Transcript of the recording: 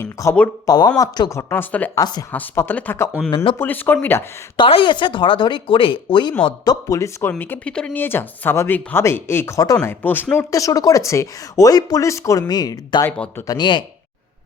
খবর পাওয়া মাত্র ঘটনাস্থলে আসে হাসপাতালে থাকা অন্যান্য পুলিশকর্মীরা। তারাই এসে ধরাধরি করে ওই মদ্যপ পুলিশকর্মীকে ভিতরে নিয়ে যান। স্বাভাবিকভাবেই এই ঘটনায় প্রশ্ন উঠতে শুরু করেছে ওই পুলিশকর্মীর দায়বদ্ধতা নিয়ে।